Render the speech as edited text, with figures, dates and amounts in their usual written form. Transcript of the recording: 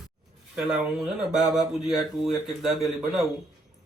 પેલા હું છે ને બા બાપુજી આટલું એક એક દાબેલી બનાવું.